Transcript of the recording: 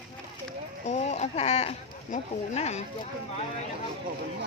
โอ้ เอาผ้ามาปูน้ำ